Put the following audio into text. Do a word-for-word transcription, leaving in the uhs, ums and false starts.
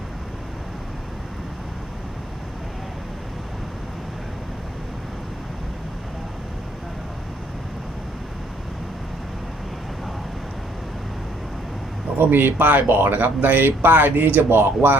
เราก็มีป้ายบอกนะครับ ในป้ายนี้จะบอกว่า